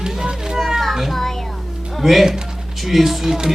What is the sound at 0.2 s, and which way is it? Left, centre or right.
Children playing, centre.